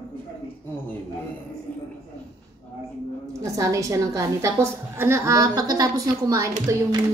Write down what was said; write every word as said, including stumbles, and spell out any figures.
Okay. Nasanay siya ng kanin. Tapos, ano, ah, pagkatapos niyang kumain, ito yung